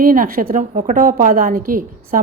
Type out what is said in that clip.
నక్షత్రం 1వ పాదానికి.